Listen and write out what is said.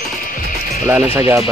Wala nang sagabal.